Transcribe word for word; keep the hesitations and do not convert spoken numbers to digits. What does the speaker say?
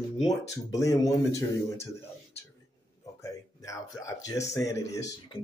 You want to blend one material into the other material. Okay, now I've just sanded this. You can